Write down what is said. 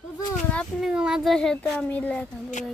হুজুর, আপনি মাদ্রাসায় তো আমি লেখাপড়া।